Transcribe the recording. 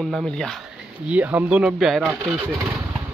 मुन्ना मिल गया। ये हम दोनों भी आए राफ्टिंग से।